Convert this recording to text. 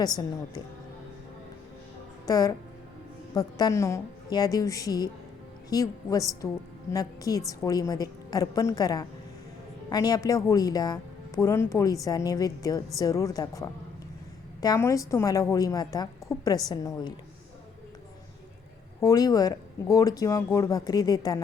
प्रसन्न होते. तर भक्तांनो, या दिवशी ही वस्तू नक्कीच होळीमध्ये अर्पण करा आणि आपल्या होळीला पुरणपोळीचा नैवेद्य जरूर दाखवा. त्यामुळेच तुम्हाला होळी माता खूप प्रसन्न होईल. होळीवर गोड किंवा गोड भाकरी देताना.